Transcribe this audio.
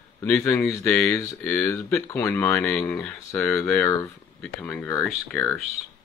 The new thing these days is Bitcoin mining, so they are becoming very scarce.